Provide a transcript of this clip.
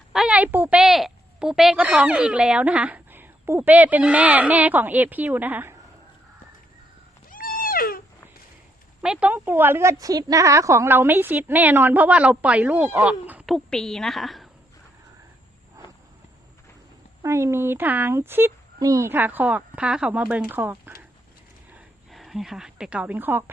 ว่าไงปูเป้ ปูเป้ก็ท้องอีกแล้วนะคะ ปูเป้เป็นแม่ของเอพิวนะคะ ไม่ต้องกลัวเลือดชิดนะคะ ของเราไม่ชิดแน่นอน เพราะว่าเราปล่อยลูกออกทุกปีนะคะ ไม่มีทางชิดนี่ค่ะ คอกพาเขามาเบิงคอก นี่ค่ะ แต่เก่าเป็นคอก